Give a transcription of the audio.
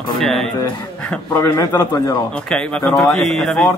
Probabilmente la toglierò. Ok, ma contro chi Però è forte.